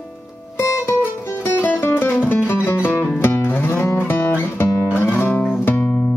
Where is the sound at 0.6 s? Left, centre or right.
Left.